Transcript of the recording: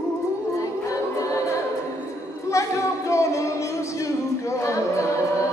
Like I'm gonna lose you, girl.